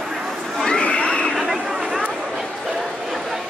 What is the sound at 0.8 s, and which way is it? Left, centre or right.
Crowd, left.